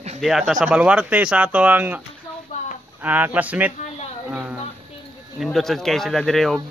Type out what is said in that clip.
Di ata sa Baluarte sa ato ang classmate. Nindot sad kay sila dire og.